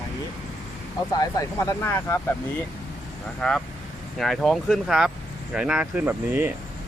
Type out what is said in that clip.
เอาสายใส่เข้ามาด้านหน้าครับ แบบนี้ นะครับหงายท้องขึ้นครับหงายหน้าขึ้นแบบนี้